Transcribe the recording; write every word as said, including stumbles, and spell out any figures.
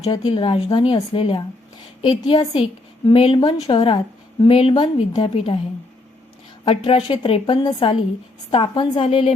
राज्यातील राजधानी असलेल्या ऐतिहासिक मेलबर्न शहरात मेलबर्न विद्यापीठ आहे. अठराशे त्रेपन्न साली स्थापन झालेले.